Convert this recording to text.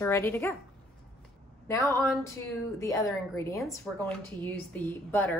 We're ready to go. Now on to the other ingredients. We're going to use the butter.